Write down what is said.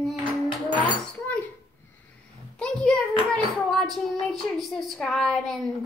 And then the last one. Thank you everybody for watching. Make sure to subscribe and